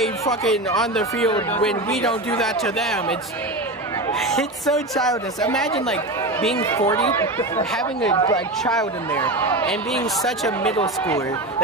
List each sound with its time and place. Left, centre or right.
0.3 s speech: centre
4.2 s speech: centre
8.6 s speech: centre